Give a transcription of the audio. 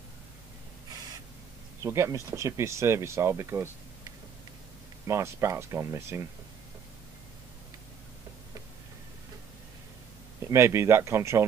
So we'll get Mr. Chippy's Servisol because my spout's gone missing. It may be that control